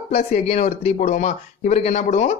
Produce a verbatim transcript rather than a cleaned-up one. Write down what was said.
Plus again ஒரு three போடுவோமா? இவருக்கு என்ன போடுவோம்?